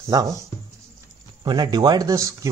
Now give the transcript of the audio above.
Now when I divide this